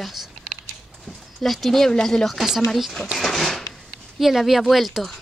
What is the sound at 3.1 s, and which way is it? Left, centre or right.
Drawer open or close, centre.